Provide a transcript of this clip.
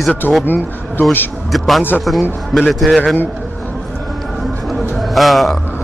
Diese Truppen durch gepanzerten militären.